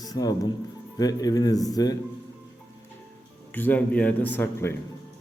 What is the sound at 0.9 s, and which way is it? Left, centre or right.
Speech, centre.